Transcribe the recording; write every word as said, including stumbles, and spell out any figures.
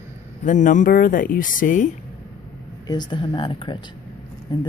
The number that you see is the hematocrit. In